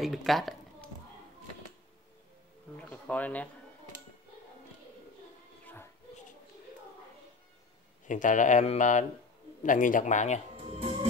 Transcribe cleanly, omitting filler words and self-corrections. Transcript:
Ít được cát đấy. Rất là khó lấy nét. Hiện tại là em đang nghi nhạc mạng nha.